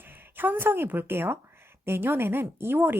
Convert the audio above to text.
현성이 볼게요. 내년에는 2월이.